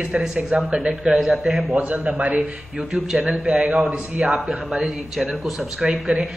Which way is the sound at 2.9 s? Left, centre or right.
Centre.